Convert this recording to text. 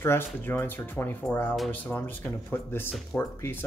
Stress the joints for 24 hours, so I'm just gonna put this support piece